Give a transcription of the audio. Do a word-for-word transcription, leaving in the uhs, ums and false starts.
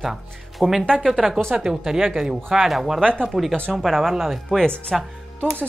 Comentá qué otra cosa te gustaría que dibujara, guardá esta publicación para verla después. O sea, todos